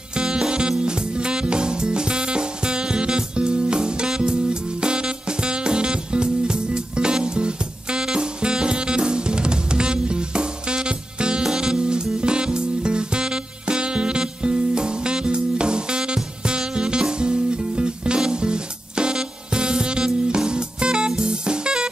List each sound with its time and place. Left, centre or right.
0.1 s music: centre